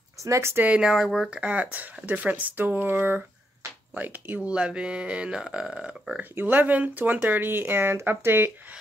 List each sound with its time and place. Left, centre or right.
0.2 s speech: right
0.7 s speech: centre
1.3 s speech: centre
4.6 s speech: centre
6.4 s speech: right